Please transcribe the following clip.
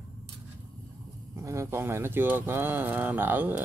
Mấy con này nó chưa có nở.